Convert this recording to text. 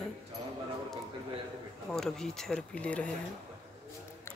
और अभी थेरेपी ले रहे हैं।